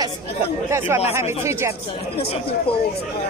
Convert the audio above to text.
That's why Mohammed Hijab's. There's something called.